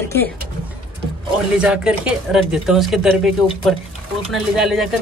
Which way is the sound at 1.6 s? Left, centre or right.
Centre.